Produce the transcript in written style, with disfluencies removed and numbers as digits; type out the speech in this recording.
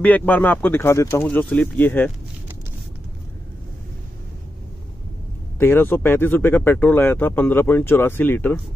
भी एक बार मैं आपको दिखा देता हूँ, जो स्लिप ये है, 1335 रुपये का पेट्रोल आया था, 15.84 लीटर।